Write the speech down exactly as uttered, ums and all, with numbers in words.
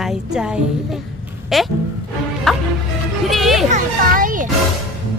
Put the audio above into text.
ายใจ เอ๊ะ เอ้า พี่ดี หายไป